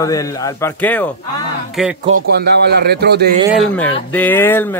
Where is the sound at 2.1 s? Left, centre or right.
Right.